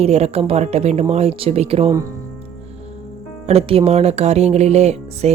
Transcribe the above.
நீர் இரக்கம் பாராட்ட வேண்டுமாய் ஜெபிக்கிறோம். அனித்தியமான காரியங்களிலே.